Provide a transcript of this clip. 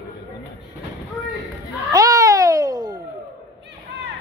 Oh!